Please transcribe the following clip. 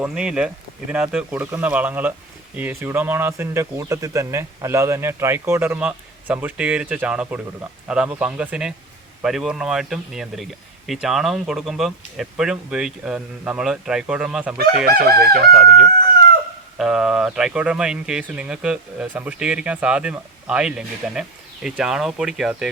ഒന്നിൽ ഇതിനകത്ത് കൊടുക്കുന്ന വളങ്ങൾ ഈ സ്യൂഡോമോണാസിന്റെ കൂട്ടത്തിൽ തന്നെ അല്ലാതെ തന്നെ ട്രൈക്കോഡെർമ സമ്പുഷ്ടീകരിച്ച ചാണകപ്പൊടി കൊടുക്കാം. അതാകുമ്പോൾ ഫംഗസിനെ പരിപൂർണമായിട്ടും നിയന്ത്രിക്കും. ഈ ചാണകം കൊടുക്കുമ്പം എപ്പോഴും നമ്മൾ ട്രൈക്കോഡെർമ സമ്പുഷ്ടീകരിച്ച് ഉപയോഗിക്കാൻ സാധിക്കും. Trichoderma in case നിങ്ങൾക്ക് സമ്പുഷ്ടീകരിക്കാൻ സാധ്യമായില്ലെങ്കിൽ തന്നെ ഈ ചാണകപ്പൊടിക്കകത്തേക്ക്.